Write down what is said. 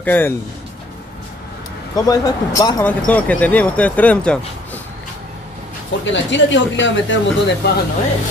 ¿Cómo es tu paja más que todo que tenían ustedes tres, muchachos? Porque la china dijo que le iba a meter un montón de paja, ¿no es?